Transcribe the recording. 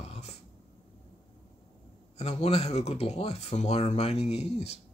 And I want to have a good life for my remaining years.